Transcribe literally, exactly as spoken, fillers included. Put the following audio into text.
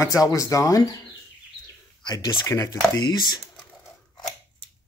Once that was done, I disconnected these.